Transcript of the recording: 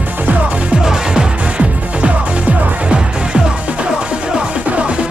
(no speech)